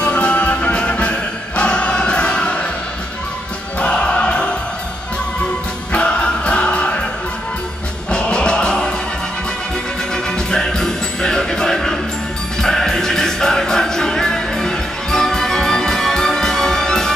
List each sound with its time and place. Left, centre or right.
0.0 s music: left
3.8 s music: centre
5.9 s music: left
8.1 s music: centre
10.1 s music: centre